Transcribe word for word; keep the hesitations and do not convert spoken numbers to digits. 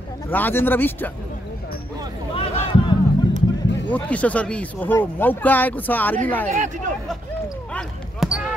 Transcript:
राजेन्द्र विष्ट उत्कृष्ट सर्भिस। ओहो, मौका आएको छ आर्मीलाई।